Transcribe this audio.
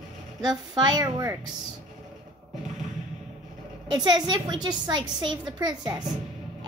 The fireworks. It's as if we just, like, saved the princess.